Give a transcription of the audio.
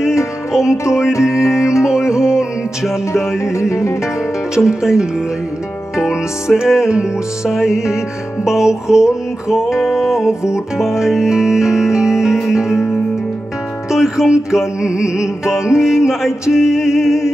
Ôm tôi đi môi hôn tràn đầy, trong tay người hồn sẽ mù say, bao khốn khó vụt bay. Tôi không cần và nghi ngại chi.